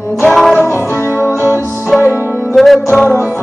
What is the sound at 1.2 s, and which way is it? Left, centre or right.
Music, right.